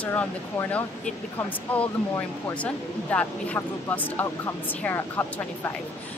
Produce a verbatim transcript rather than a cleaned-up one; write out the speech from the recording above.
Around the corner, it becomes all the more important that we have robust outcomes here at COP twenty-five.